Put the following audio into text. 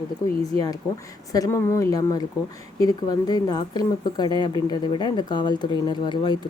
ஈஸியாக இருக்கும், சிரமமும் இல்லாமல் இருக்கும். இதுக்கு வந்து இந்த ஆக்கிரமிப்பு கடை அப்படின்றத விட இந்த காவல்துறையினர், வருவாய்த்துறை.